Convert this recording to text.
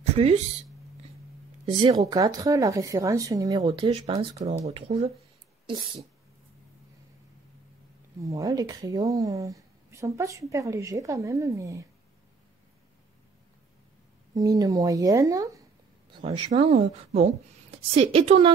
Plus 04, la référence numérotée, je pense que l'on retrouve ici. Moi, les crayons, ils sont pas super légers quand même, mais mine moyenne. Franchement, bon, c'est étonnant.